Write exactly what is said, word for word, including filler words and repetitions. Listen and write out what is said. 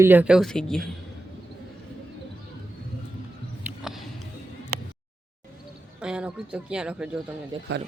લ્યો, કેવું થઈ ગયું. અહીંયાનો કૂતરો ક્યાં રખડે, જો તમને દેખાડું.